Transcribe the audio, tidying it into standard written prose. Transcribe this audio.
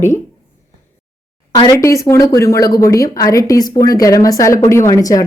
അര ടീസ്പൂണ് കുരുമുളക് പൊടിയും അര ടീസ്പൂണ് ഗരം മസാല പൊടിയുമാണ് ചേർത്ത്.